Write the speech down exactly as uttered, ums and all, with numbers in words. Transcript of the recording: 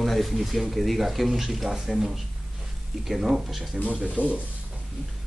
Una definición que diga qué música hacemos y qué no, pues hacemos de todo.